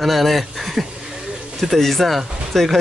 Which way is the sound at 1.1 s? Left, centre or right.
Centre.